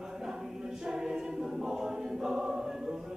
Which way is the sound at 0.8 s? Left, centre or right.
Centre.